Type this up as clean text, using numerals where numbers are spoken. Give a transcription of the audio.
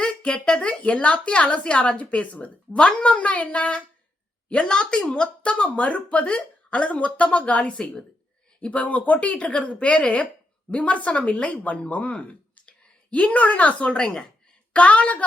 கெட்டது எல்லாத்தையும் அலசி ஆராய்ஞ்சு பேசுவது. வன்மம்னா என்ன? எல்லாத்தையும் மொத்தமா மறுப்பது அல்லது மொத்தமா காலி செய்வது. இப்ப இவங்க கொட்டிட்டு இருக்கிறதுக்கு பேரு விமர்சனம் இல்லை, வன்மம். இன்னொன்னு நான் சொல்றேங்க, கால